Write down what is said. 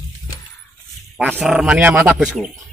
Pasar mania mantap bosku.